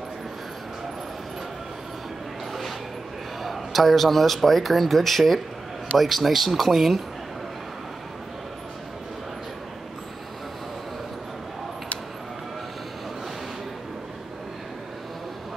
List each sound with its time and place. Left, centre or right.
3.4 s speech: centre